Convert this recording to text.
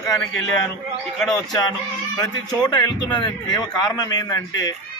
వెళ్ళాను, ఇక్కడ వచ్చాను, ప్రతి చోట వెళ్తున్నది కారణం ఏంటంటే.